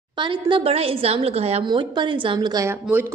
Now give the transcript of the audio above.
पर इतना बड़ा इल्ज़ाम लगाया, मोहित पर इल्ज़ाम लगाया, मोहित।